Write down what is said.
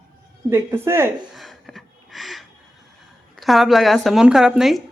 দেখতেছে? খারাপ লাগা আছে, মন খারাপ নেই?